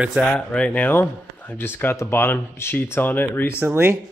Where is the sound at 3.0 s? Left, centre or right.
Left.